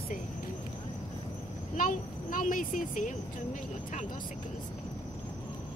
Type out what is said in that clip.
閃，嬲嬲尾先閃，最尾我差唔多熄嗰陣時。